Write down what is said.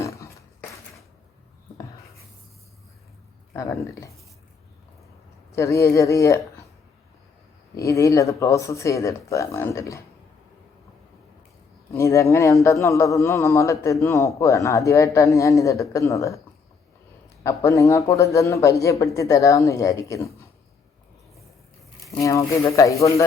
കണ്ടില്ലേ, ചെറിയ ചെറിയ രീതിയിലത് പ്രോസസ്സ് ചെയ്തെടുത്തതാണ്. കണ്ടില്ലേ. ഇനി ഇതെങ്ങനെയുണ്ടെന്നുള്ളതൊന്ന് നമ്മൾ തിന്ന് നോക്കുകയാണ്. ആദ്യമായിട്ടാണ് ഞാനിതെടുക്കുന്നത്. അപ്പോൾ നിങ്ങൾക്കൂടെ ഇതൊന്ന് പരിചയപ്പെടുത്തി തരാമെന്ന് വിചാരിക്കുന്നു. ഇനി നമുക്കിത് കൈകൊണ്ട്.